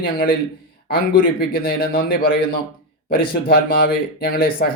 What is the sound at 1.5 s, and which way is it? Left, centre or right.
Speech, left.